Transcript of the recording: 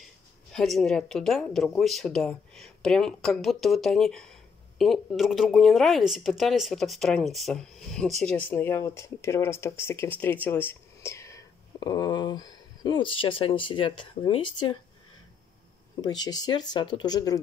Один ряд туда, другой сюда. Прям как будто вот они, ну, друг другу не нравились и пытались вот отстраниться. Интересно, я вот первый раз так с таким встретилась. Ну, вот сейчас они сидят вместе. Бычье сердце, а тут уже другие.